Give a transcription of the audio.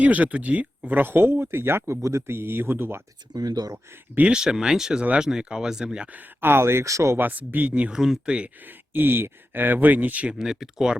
І вже тоді враховувати, як ви будете її годувати, цю помідору. Більше, менше, залежно, яка у вас земля. Але якщо у вас бідні ґрунти і ви нічим не підкормите,